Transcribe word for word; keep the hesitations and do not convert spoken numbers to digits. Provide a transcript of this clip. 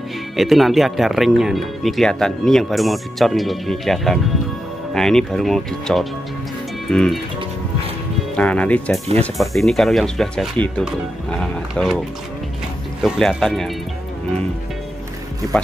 Itu nanti ada ringnya nih. Ini kelihatan. Ini yang baru mau dicor nih loh, ini kelihatan. Nah, ini baru mau dicor. Hmm. Nah, nanti jadinya seperti ini kalau yang sudah jadi itu tuh. Nah, tuh. Itu kelihatan ya. Hmm. Ini pas.